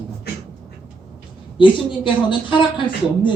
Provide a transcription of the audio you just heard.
예수님께서는 타락할 수 없는